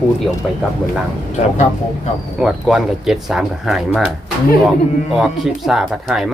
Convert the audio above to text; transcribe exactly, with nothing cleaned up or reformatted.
คู่เดียวไปกลับบนล่าง ครับผมครับผม งวดก่อนก็เจ็ดสามก็หายมาออกออกคลิปซ่าผัดหาย